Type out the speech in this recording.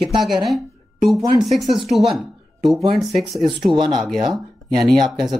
कितना कह रहे हैं, 2.6:1, 2.6:1 आ गया, यानी आप कह सकते